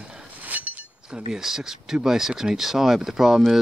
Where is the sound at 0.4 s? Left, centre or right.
Right.